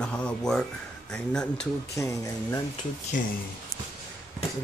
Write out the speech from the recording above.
Hard work. Ain't nothing to a king. Ain't nothing to a king.